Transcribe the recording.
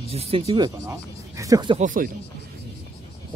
10センチぐらいかな。めちゃくちゃ細いな。